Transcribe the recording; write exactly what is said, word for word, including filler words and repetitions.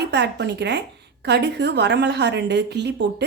இப்போ ஆட் பண்ணிக்கிறேன். கடுகு, வரமிளகா ரெண்டு கிள்ளி போட்டு.